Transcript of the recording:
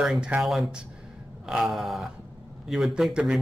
talent. You would think there'd be